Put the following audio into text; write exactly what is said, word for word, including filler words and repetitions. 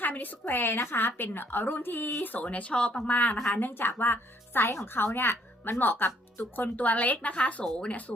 Mini Square นะคะ เป็นรุ่นที่โสเนี่ยชอบมากๆนะคะ เนื่องจากว่าไซส์ของเขาเนี่ยมันเหมาะกับคนตัวเล็กนะคะ โสเนี่ยสู